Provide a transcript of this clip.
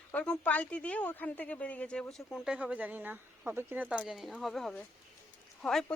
ওরকম পাল্টি দিয়ে ওখান থেকে বেরিয়ে গেছে। এবছর কোনটাই হবে জানি না, হবে কিনা তাও জানি না, হবে হবে হয়।